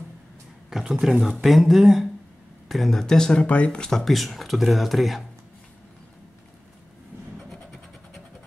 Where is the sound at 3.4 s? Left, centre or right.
Left.